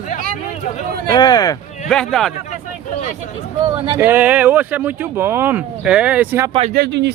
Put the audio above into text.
É muito bom, né? É, verdade. Uma pessoa encontra gente boa, né? É, hoje é muito bom. É, esse rapaz desde o início.